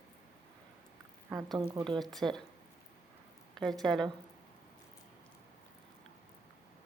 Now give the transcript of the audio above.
അതും കൂടി വെച്ച് കഴിച്ചാലോ?